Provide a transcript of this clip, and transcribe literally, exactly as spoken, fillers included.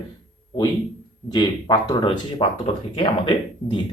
ওই যে পাত্রটা রয়েছে সেই পাত্রটা থেকে আমাদের দিয়ে।